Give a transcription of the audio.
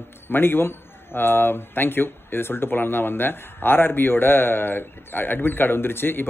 மன்னிக்கவும், thank you. இது சொல்லிட்டு போகலான்னு தான் வந்தேன். ஆர்ஆர்பியோட அட்மிட் கார்டு வந்துருச்சு. இப்போ.